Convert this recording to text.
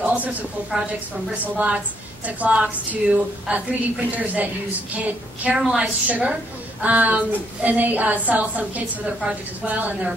All sorts of cool projects from bristlebots to clocks to 3D printers that use caramelized sugar. And they sell some kits for their projects as well, and they're